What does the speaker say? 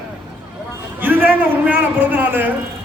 இதுதாங்க உண்மையான பிறந்த நாள்.